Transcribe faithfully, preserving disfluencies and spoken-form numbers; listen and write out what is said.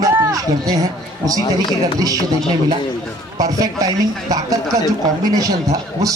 पेश करते हैं, उसी तरीके का दृश्य देखने मिला। परफेक्ट टाइमिंग, ताकत का जो कॉम्बिनेशन था वो।